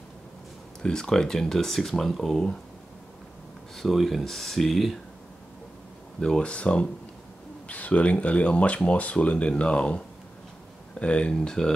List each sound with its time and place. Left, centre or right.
0.8 s speech: centre
3.7 s speech: centre
6.1 s speech: centre